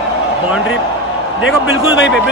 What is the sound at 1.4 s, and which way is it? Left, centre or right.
Speech, left.